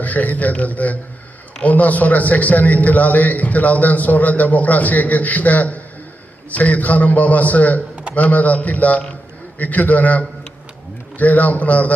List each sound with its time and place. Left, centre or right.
0.0 s a man's voice: left